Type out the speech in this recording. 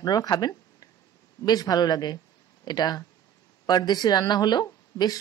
আপনারাও খাবেন, বেশ ভালো লাগে। এটা পারদেশি রান্না হলেও বেশ।